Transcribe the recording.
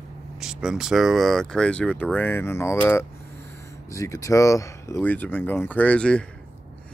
Just been so crazy with the rain and all that. As you can tell, the weeds have been going crazy.